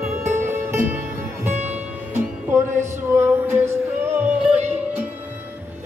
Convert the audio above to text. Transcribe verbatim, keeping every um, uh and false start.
Por eso aún estoy.